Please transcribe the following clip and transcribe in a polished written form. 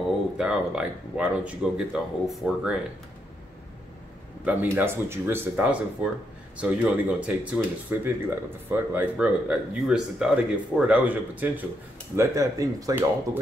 Whole thou, like, why don't you go get the whole 4 grand? I mean, that's what you risked 1,000 for. So you're only gonna take two and just flip it? Be like, what the fuck? Like, bro, you risked 1,000 to get four. That was your potential. Let that thing play all the way.